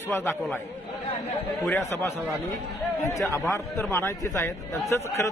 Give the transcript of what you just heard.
विश्वास दाखवला आहे. पुऱ्या सभासदांनी त्यांचे आभार तर मानायचेच आहेत, त्यांचंच खरं.